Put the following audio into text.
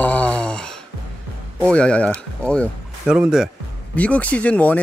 아, 야야야, 어유. 여러분들, 미국 시즌 1에.